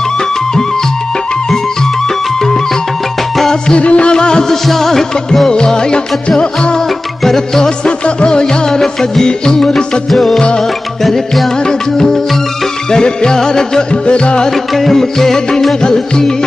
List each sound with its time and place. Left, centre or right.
3.3 s music: centre
3.7 s music: left
4.6 s music: centre
5.5 s music: centre
7.2 s music: centre
7.8 s music: left
12.9 s music: centre
14.8 s music: centre